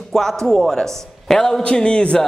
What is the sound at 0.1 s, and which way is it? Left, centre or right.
A man's voice, centre.